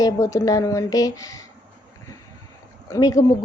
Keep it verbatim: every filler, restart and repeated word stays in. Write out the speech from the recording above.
చేయబోతున్నాను అంటే మీకు ముగ్గు.